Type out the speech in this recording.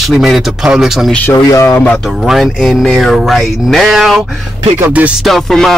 Actually made it to Publix. Let me show y'all. I'm about to run in there right now. Pick up this stuff for my